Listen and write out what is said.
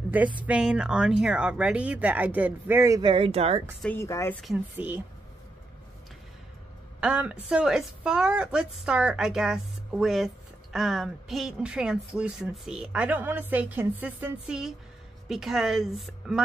This vein on here already that I did very, very dark so you guys can see. So as far, let's start, I guess, with paint translucency. I don't want to say consistency because